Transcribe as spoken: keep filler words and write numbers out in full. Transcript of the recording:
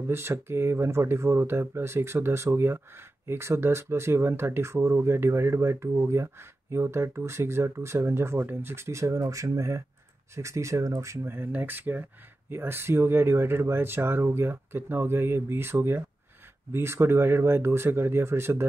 चौबीस छक्के one forty four होता है, प्लस एक सौ दस हो गया, एक सौ दस प्लस ये one thirty four हो गया, divided by two हो गया, ये होता है टू सिक्स ज़ा टू सेवन ज़ा fourteen. Sixty seven option में है, sixty seven option में है। नेक्स्ट क्या है, ये अस्सी हो गया डिवाइडेड बाय चार हो गया, कितना हो गया ये बीस हो गया, बीस को डिवाइडेड बाय दो से कर दिया, फिर से दस।